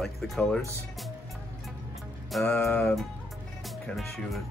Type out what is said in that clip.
Like the colors. What kind of shoe?